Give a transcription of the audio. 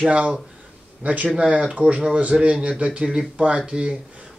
Начиная от кожного зрения до телепатии.